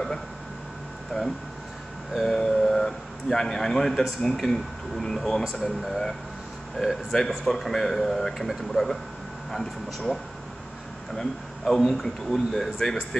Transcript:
تمام. يعني عنوان الدرس ممكن تقول ان هو مثلا إزاي بختار كاميرا المراقبة عندي في المشروع، تمام. أو ممكن تقول إزاي بستلم.